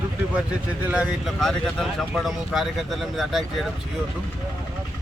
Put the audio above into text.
తృప్తిపరిచే చర్యలాగా ఇట్లా కార్యకర్తలు చంపడము, కార్యకర్తల మీద అటాక్ చేయడం చేయొద్దు.